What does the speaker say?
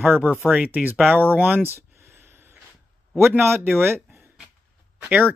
Harbor Freight, these Bauer ones. Would not do it. Air